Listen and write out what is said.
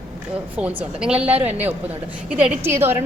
Phones ഉണ്ട്. നിങ്ങളെല്ലാവരും എന്നെ ഒപ്പുന്നുണ്ട്. ഇത് എഡിറ്റ് ചെയ്ത് ഒരെണ്ണം.